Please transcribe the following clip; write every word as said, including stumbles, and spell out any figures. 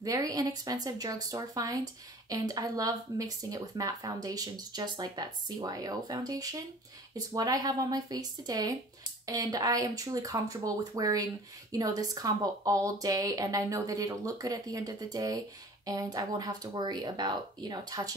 Very inexpensive drugstore find, and I love mixing it with matte foundations just like that C Y O foundation. It's what I have on my face today, and I am truly comfortable with wearing, you know, this combo all day, and I know that it'll look good at the end of the day, and I won't have to worry about, you know, touching.